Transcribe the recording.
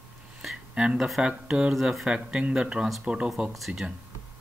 and the factors affecting the transport of oxygen.